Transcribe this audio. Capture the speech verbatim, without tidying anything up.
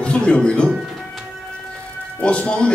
Okutulmuyor muydu? Osmanlı.